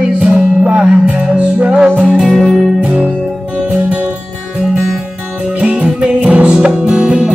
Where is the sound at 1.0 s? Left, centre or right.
Right.